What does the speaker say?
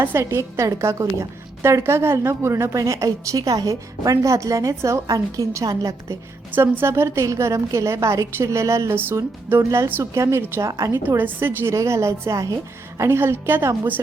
यासाठी एक तडका करूया. तडका घालणं पूर्णपणे ऐच्छिक आहे, पण घातल्याने चव आणखीन छान लागते. चमचाभर तेल गरम केलं आहे, बारीक चिरलेला लसूण, 2 लाल सुक्या मिरच्या आणि थोडेसे जिरे घालायचे आहे आणि हलक्या तांबूस.